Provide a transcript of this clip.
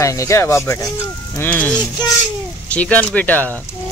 खाएंगे क्या बाप बेटा? चिकन पीठा।